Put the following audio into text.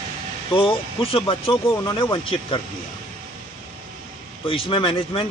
तो कुछ बच्चों को उन्होंने वंचित कर दिया। तो इसमें मैनेजमेंट।